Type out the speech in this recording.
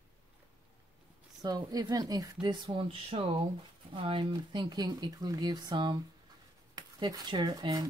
So even if this won't show, I'm thinking it will give some texture and